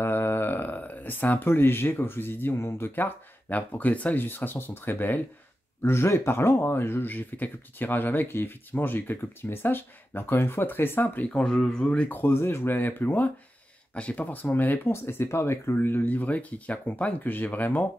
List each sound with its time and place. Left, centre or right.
0.0 s a sound: left
2.9 s speech: left
5.8 s speech: left
11.2 s speech: centre
11.8 s speech: centre
12.2 s speech: left
14.9 s speech: left